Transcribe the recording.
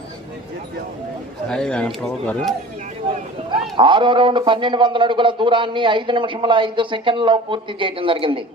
Hi Venkatrao గారు. ఆరో round 1200 అడుగుల దూరాన్ని 5 నిమిషముల 5 సెకండ్లలో పూర్తి చేయడం జరిగింది.